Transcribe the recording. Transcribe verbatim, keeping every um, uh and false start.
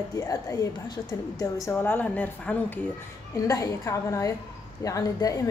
Iyo aad ayay bahasha tani u daaweysaa walaalaha neerfa xanuunka iyo indhaha iyo ka cabanayo, yacni daa'ima.